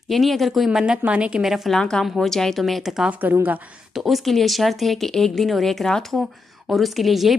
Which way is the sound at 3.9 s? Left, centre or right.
Centre.